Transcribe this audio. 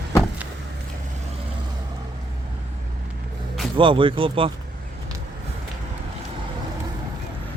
Два виклопа.